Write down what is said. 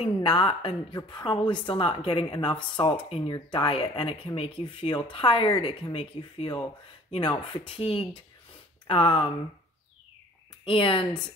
Not, and you're probably still not getting enough salt in your diet, and it can make you feel tired. It can make you feel, you know, fatigued. And